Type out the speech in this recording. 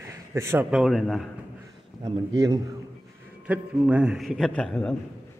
Cái chateau này nè là mình riêng thích khi khách sạn lắm.